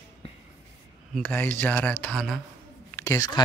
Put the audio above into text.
Guys जा रहा है थाना, केस खा।